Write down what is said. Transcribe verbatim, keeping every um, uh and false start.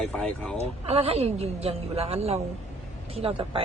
ไฟเขา อะแล้วถ้ายังยังยังอยู่ร้านเราที่เราจะไป